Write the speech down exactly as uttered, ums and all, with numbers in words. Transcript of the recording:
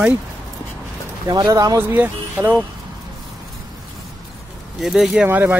भाई ये हमारे साथ आमोस भी है। हेलो, ये देखिए हमारे भाई।